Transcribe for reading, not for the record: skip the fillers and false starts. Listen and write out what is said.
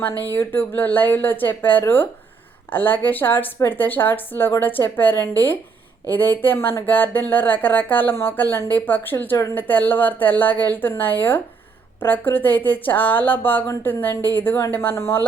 మన యూట్యూబ్లో లైవ్లో చెప్పారు. అలాగే షార్ట్స్ పెడితే షార్ట్స్లో కూడా చెప్పారండి. ఇదైతే మన గార్డెన్లో రకరకాల మొక్కలండి. పక్షులు చూడండి తెల్లవారు తెల్లగా వెళ్తున్నాయో. ప్రకృతి అయితే చాలా బాగుంటుందండి. ఇదిగోండి మన మొల.